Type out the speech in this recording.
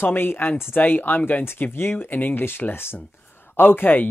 Tommy, and today I'm going to give you an English lesson. Okay,